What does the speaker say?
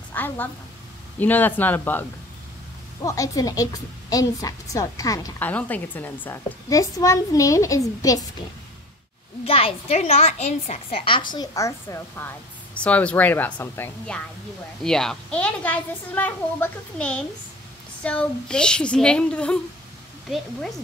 I love them. You know that's not a bug. Well, it's an insect, so it kind of counts. I don't think it's an insect. This one's name is Biscuit. Guys, they're not insects. They're actually arthropods. So I was right about something. Yeah, you were. Yeah. And guys, this is my whole book of names. So Biscuit. She's named them. Where's